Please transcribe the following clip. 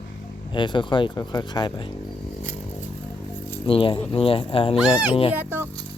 เฮ้ยค่อยๆค่อยๆคลายไป นี่ไง นี่ไง นี่ไง นี่ไง เหยื่อตก